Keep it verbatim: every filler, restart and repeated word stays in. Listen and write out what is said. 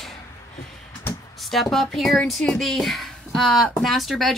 Step up here into the uh, master bedroom.